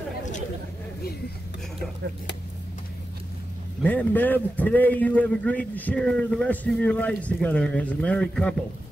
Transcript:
Matt and Bev, today you have agreed to share the rest of your lives together as a married couple.